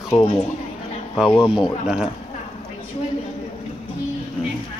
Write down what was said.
Eco Mode Power Mode นะครับ ตามไปช่วยเหลือคุณทุกที่นะคะ